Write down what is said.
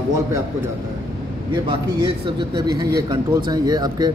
Wall पे आपको जाता है। ये बाकी ये सब जितने भी हैं ये कंट्रोल्स हैं, ये आपके।